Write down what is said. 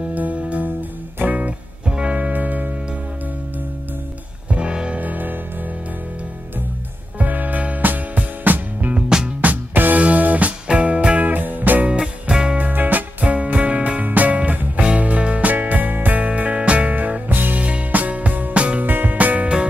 (no speech)